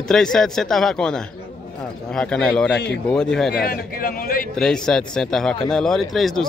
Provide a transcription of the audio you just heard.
3.700 a vacona. Ah, uma vaca Nelore aqui boa de verdade. 3.700 a vaca Nelore e 3.200.